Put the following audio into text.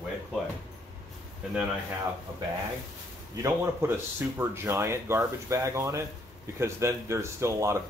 Wet clay. And then I have a bag. You don't want to put a super giant garbage bag on it because then there's still a lot of